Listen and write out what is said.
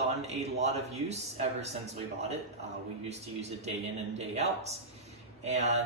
Gotten a lot of use ever since we bought it. We used to use it day in and day out. And